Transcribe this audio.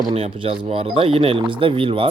Bunu yapacağız bu arada. Yine elimizde Will var.